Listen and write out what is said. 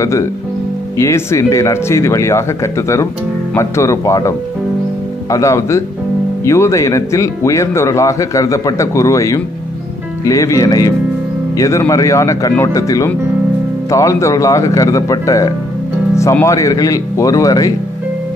இயேசு இன்றைய நற்செய்தி வழியாக கற்றுத்தரும் மற்றொரு பாடம். அதாவது யூத இனத்தில் உயர்ந்தவர்களாக கருதப்பட்ட குருவையும் லேவியனையும் எதிர்மறையான கண்ணோட்டத்திலும் தாழ்ந்தவர்களாக கருதப்பட்ட சமாரியர்களில் ஒருவரை